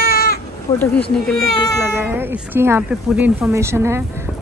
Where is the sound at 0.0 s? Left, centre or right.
Left.